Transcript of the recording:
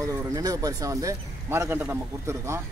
ஒரு நினைவு பரிசாக வந்து மரக்கன்று நம்ம கொடுத்துருக்கோம்.